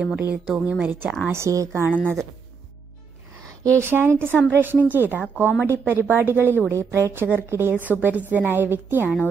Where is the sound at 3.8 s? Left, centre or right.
Right.